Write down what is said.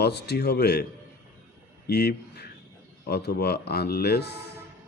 ক্লজটি হবে ইফ অথবা আনলেস।